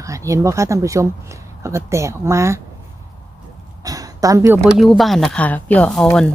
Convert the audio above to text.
ค่ะ เห็นบ่คะท่านผู้ชม เขาก็แตกออกมา ตอนเปรี้ยวบ่อยู่บ้านนะคะ เปรี้ยวเอา